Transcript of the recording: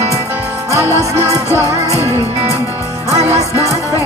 I lost my darling, I lost my friend.